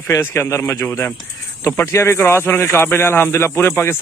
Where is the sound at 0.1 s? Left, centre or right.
Left.